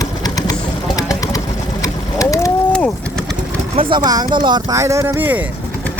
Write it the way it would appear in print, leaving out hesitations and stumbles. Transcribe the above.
ประมาณนี้ โอ้ มันสว่างตลอดไฟเลยนะพี่